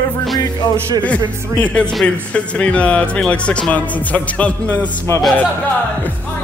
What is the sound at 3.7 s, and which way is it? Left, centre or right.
Music, left.